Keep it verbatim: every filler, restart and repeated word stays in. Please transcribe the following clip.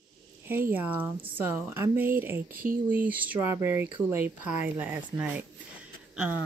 Hey y'all, so I made a kiwi strawberry Kool-Aid pie last night. Um,